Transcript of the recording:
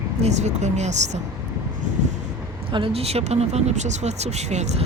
Niezwykłe miasto, ale dziś opanowane przez władców świata.